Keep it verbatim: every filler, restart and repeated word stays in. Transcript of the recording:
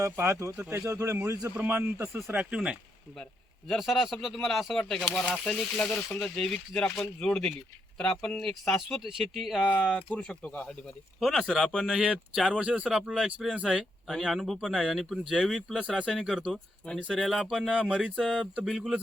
पाहतो तर त्याच्यावर थोडे मुळीचं प्रमाण तसं सर ॲक्टिव्ह नाही. बरं, जर सर समजा तुम्हाला असं वाटतंय का बुवा रासायनिकला जर समजा जैविक जर आपण जोड दिली तर आपण एक शाश्वत शेती अं, करू शकतो का हळदीमध्ये? हो ना सर, आपण हे चार वर्ष सर आपल्याला एक्सपिरियन्स आहे आणि अनुभव पण आहे आणि पण जैविक प्लस रासायनिक करतो आणि सर याला आपण मरीचं तर बिलकुलच.